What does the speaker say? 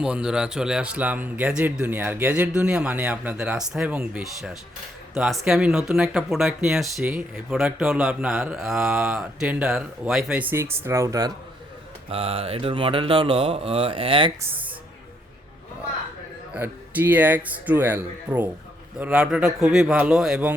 বন্ধুরা, চলে আসলাম গ্যাজেট দুনিয়া। আর গ্যাজেট দুনিয়া মানে আপনাদের আস্থা এবং বিশ্বাস। তো আজকে আমি নতুন একটা প্রোডাক্ট নিয়ে আসছি। এই প্রোডাক্টটা হলো আপনার tender wifi 6 router. এটার মডেলটা হলো TX12 Pro। তো রাউটারটা খুবই ভালো এবং